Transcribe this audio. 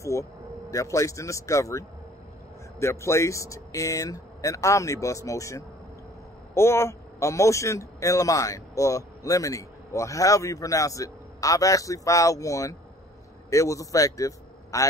They're placed in discovery. They're placed in an omnibus motion or a motion in limine or limine or however you pronounce it. I've actually filed one. It was effective. I